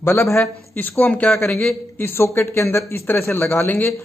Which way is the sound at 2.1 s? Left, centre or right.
Left.